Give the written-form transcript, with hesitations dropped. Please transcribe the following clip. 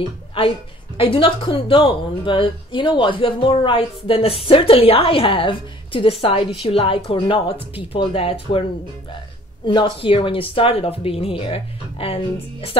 I do not condone, but you know what? You have more rights than certainly I have to decide if you like or not people that were not here when you started off being here and